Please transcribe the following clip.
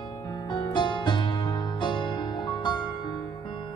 (no speech)